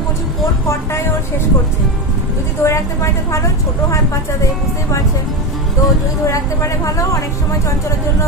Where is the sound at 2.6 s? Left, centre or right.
Left.